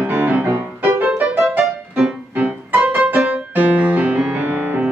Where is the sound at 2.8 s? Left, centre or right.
Right.